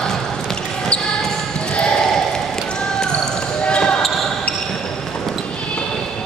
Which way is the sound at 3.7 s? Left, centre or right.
Centre.